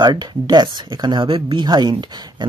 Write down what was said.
Dash, এখানে হবে behind.